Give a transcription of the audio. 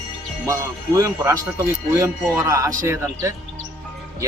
ಕುವೆಂಪು, ರಾಷ್ಟ್ರಕವಿ ಕುವೆಂಪು ಅವರ ಆಶಯದಂತೆ.